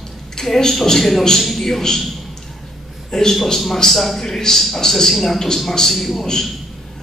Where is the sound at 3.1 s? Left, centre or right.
Centre.